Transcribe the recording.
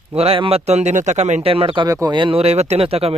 181 ದಿನ ತನಕ ಮೇಂಟೈನ್ ಮಾಡ್ಕೋಬೇಕು. ಏನು 150 ದಿನ ತನಕ.